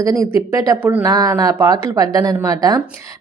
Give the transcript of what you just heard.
కానీ తిప్పేటప్పుడు నా పాటలు పడ్డానమాట.